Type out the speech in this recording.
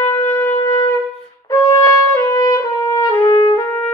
(no speech)